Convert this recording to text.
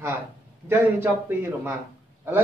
ហើយអញ្ចឹងយើងចប់ពីរ៉ូម៉ាំង។